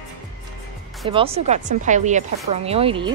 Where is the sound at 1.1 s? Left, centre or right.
Centre.